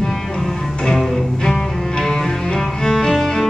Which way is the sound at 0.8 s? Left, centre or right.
Centre.